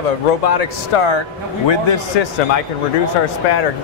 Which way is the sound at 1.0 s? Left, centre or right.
Left.